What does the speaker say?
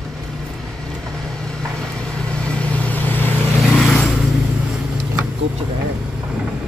Cúp cho cái.